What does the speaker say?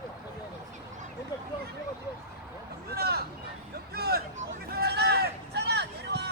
영준, 거기서 해야 돼.